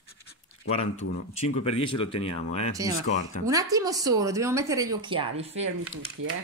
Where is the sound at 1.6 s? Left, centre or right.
Centre.